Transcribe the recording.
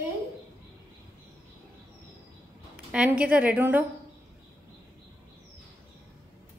N किधर है ढूंढो।